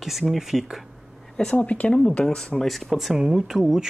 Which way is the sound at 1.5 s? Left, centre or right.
Left.